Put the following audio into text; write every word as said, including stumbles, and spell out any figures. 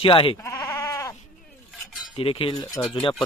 आहे ती देखील अ, जुन्या.